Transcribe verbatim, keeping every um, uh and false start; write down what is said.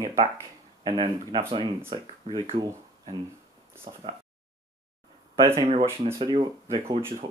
It back, and then we can have something that's like really cool and stuff like that. By the time you're watching this video, the code should